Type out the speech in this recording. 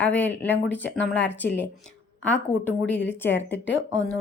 അവയെല്ലാം കൂടി നമ്മൾ അരച്ചില്ലേ, ആ കൂട്ടും കൂടി ഇതിൽ ചേർത്തിട്ട് ഒന്ന്.